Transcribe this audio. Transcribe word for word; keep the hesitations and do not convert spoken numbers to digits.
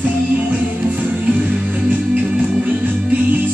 For you, when you go, will it be?